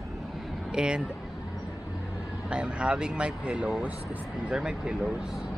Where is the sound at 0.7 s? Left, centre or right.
Centre.